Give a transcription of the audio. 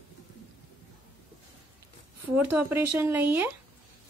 Fourth operation લઈએ.